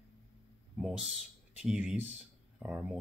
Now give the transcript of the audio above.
Most TVs or most